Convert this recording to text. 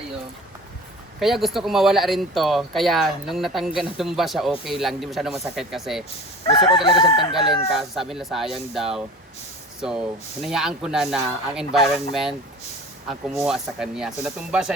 Kaya gusto ko mawala rin to. Kaya nung natanggal, natumba siya, okay lang. Hindi masyadong masakit kasi gusto ko talaga siyang tanggalin kaso sabi nila sayang daw. So, hinayaan ko na na ang environment ang kumuha sa kanya. So, natumba siya.